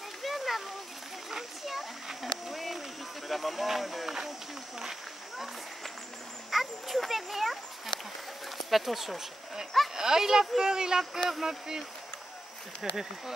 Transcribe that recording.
Bien, maman, c'est gentil. Hein. Oui, mais je sais Mais la maman, elle est gentille ou pas. Un petit bébé. Hein. Attention, chérie. Ouais. Oh, il a peur, ma puce.